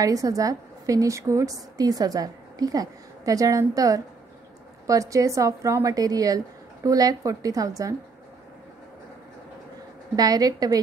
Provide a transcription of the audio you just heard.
40,000, finish goods 30,000. ठीक आहे. त्याच्यानंतर purchase of raw material 2,40,000, direct.